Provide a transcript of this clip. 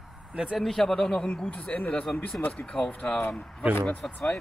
Letztendlich aber doch noch ein gutes Ende, dass wir ein bisschen was gekauft haben. Ich war schon ganz verzweifelt.